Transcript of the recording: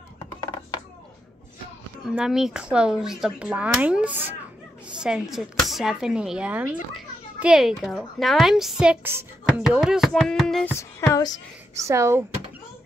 Let me close the blinds since it's 7 a.m. There you go. Now I'm 6. I'm the oldest one in this house, so.